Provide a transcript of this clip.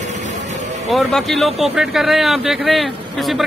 और बाकी लोग कोऑपरेट कर रहे हैं, आप देख रहे हैं किसी।